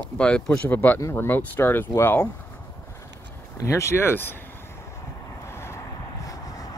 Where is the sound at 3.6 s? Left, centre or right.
Left.